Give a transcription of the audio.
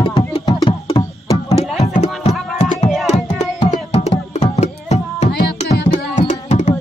पहले से मन घबरा गया। भाई आपका यहाँ पे हल्दी लगी।